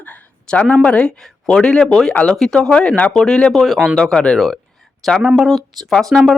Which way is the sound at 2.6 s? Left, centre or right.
Centre.